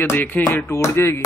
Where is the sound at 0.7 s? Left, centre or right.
Left.